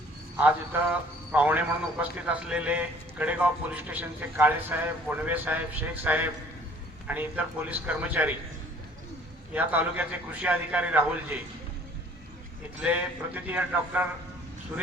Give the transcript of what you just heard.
आज इथं पाहुणे म्हणून उपस्थित असलेले कडेगाव पोलीस स्टेशनचे काळे साहेब, वणवे साहेब, शेख साहेब आणि इतर पोलीस कर्मचारी, या तालुक्याचे कृषी अधिकारी राहुलजी, इथले प्रतिनिधी डॉक्टर सुरेश.